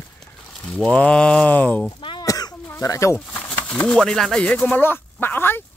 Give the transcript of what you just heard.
វ៉ាវតែដាក់ចូលអូអានេះឡានអីហ៎កុំមកលាស់បាក់ហើយ។